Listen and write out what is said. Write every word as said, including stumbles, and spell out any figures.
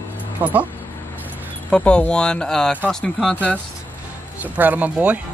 Popo? Popo won a costume contest. So proud of my boy.